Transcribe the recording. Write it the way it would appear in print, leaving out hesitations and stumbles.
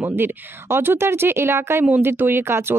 মন্দির। অযোধ্যার যে এলাকায় মন্দির তৈরির কাজ।